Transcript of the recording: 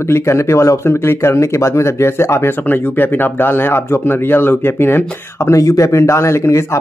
Click करने पे वाले ऑप्शन पे क्लिक करने के बाद में जब जैसे आप यहाँ से अपना यूपीआई पिन आप डालना है, आप जो अपना real UPI pin है अपना यूपीआई पिन डालना है। लेकिन गाइस।